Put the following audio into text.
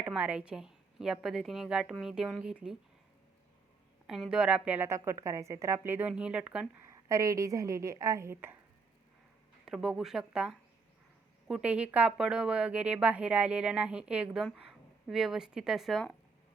मारायची आहे. या पद्धतीने गाठ मी देऊन घेतली आणि दोरा आपल्याला आता कट करायचा आहे. तर आपले दोन्ही लटकन रेडी झालेले आहेत. तर बघू शकता, कुठेही कापड वगैरे बाहेर आलेलं नाही, एकदम व्यवस्थित असं.